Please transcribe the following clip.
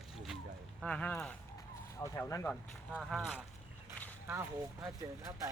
วงใหญ่ 55เอาแถวนั้นก่อน55 56 57 58